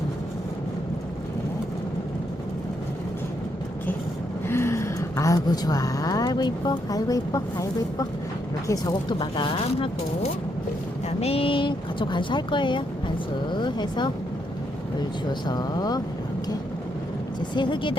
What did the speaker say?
이렇게. 아이고 좋아. 아이고 이뻐. 아이고 이뻐. 아이고 이뻐. 이렇게 저곡도 마감하고, 그 다음에 가쪽 관수할 거예요. 관수해서 물 주어서 이렇게 이제 새 흙에다.